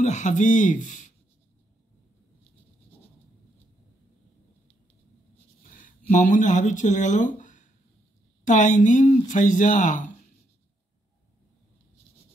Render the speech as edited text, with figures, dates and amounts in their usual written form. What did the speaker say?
হাবিব। মামুনুর হাবিব চলে গেল। তাইনিম ফাইজা।